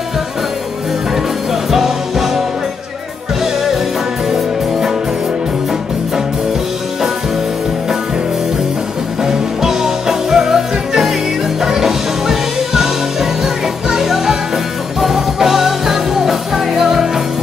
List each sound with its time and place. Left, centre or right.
1.5 s music: centre
4.3 s music: centre
9.2 s music: centre